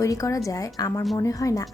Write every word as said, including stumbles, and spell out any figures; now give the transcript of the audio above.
তৈরি করা যায়, আমার মনে হয় না।